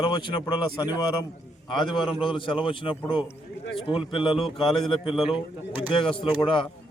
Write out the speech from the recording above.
సెలవు వచ్చినప్పుడల్లా శనివారం ఆదివారం రోజులు సెలవు వచ్చినప్పుడు స్కూల్ పిల్లలు, కాలేజీల పిల్లలు, ఉద్యోగస్తులు కూడా.